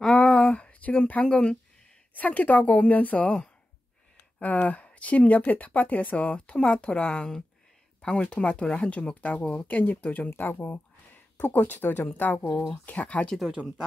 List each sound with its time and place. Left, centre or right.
0.0 s a sound: centre
2.1 s speech: left
4.4 s speech: left
12.4 s speech: centre
12.8 s speech: left
13.6 s speech: right